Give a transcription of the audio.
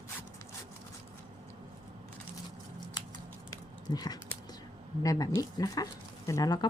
นะคะ ได้แบบนี้นะคะเสร็จแล้วเราก็